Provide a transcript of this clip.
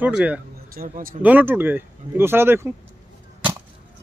टूट गया, 4-5 दोनों टूट गए। दूसरा देखूं।